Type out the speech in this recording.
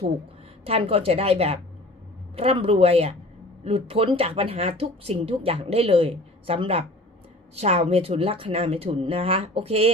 ถูกท่านก็จะได้แบบ ร่ำรวยอ่ะหลุดพ้นจากปัญหาทุกสิ่งทุกอย่างได้เลยสำหรับ ชาวเมถุนลัคนาเมถุนนะคะโอเค